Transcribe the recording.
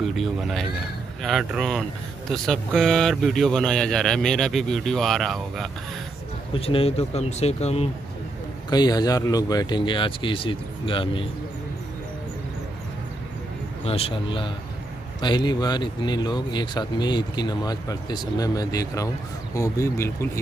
Video बनाएगा। रहा drone तो सबका वीडियो बनाया जा रहा है, मेरा भी वीडियो आ रहा होगा। कुछ नहीं तो कम से कम कई हज़ार लोग बैठेंगे आज की इस ईदगाह में। माशाअल्लाह, पहली बार इतने लोग एक साथ में ईद की नमाज़ पढ़ते समय मैं देख रहा हूँ, वो भी बिल्कुल।